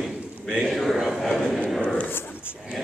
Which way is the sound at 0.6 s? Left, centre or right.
Centre.